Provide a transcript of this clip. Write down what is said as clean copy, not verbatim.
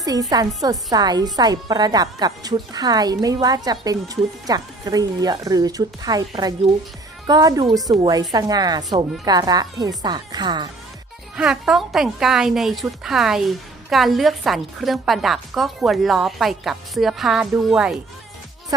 สีสันสดใสใส่ประดับกับชุดไทยไม่ว่าจะเป็นชุดจักรีหรือชุดไทยประยุกต์ ก็ดูสวยสง่าสมกาลเทศะค่ะ หากต้องแต่งกายในชุดไทย การเลือกสรรเครื่องประดับก็ควรล้อไปกับเสื้อผ้าด้วย